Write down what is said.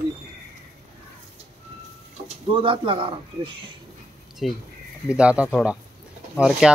दो दांत लगा रहा फ्रेश। ठीक, अभी दाता थोड़ा। और क्या?